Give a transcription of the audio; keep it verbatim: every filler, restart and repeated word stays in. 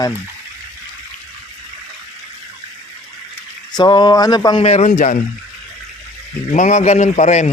So, ano pang meron dyan? Mga ganun pa rin.